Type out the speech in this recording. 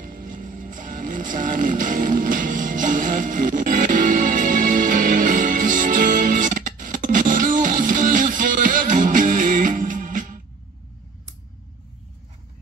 Time and time again, you have proved. But who wants to live forever, babe?